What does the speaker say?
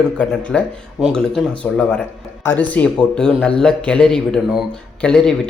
கண்டென்ட்டில் உங்களுக்கு நான் சொல்ல வரேன். அரிசியை போட்டு நல்லா கிளறி விடணும். கிளறி விட்டு.